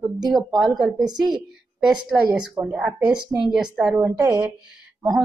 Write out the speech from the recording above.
కొద్దిగా పాలు కలిపేసి పేస్ట్లా చేసుకోండి. ఆ పేస్ట్ని ఏం చేస్తారు అంటే మొహం.